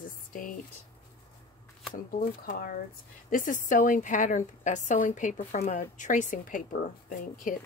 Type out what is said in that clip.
Estate. Some blue cards. This is sewing pattern, sewing paper from a tracing paper thing kit.